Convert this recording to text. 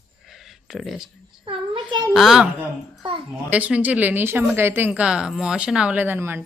2 days నుంచి. Days నుంచి లెనీషమ్మకి అయితే ఇంకా మోషన్ అవ్వలేదనమాట.